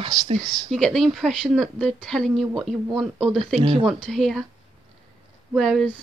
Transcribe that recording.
Ask this. You get the impression that they're telling you what you want or they think you want to hear. Whereas